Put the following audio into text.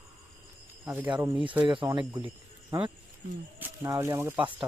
আজকে আরও মিস হয়ে গেছে অনেকগুলি, হ্যাঁ না হলে আমাকে 5টা।